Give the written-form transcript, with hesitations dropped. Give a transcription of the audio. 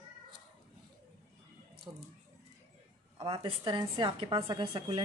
तो अब आप इस तरह से, आपके पास अगर सकुलेंट।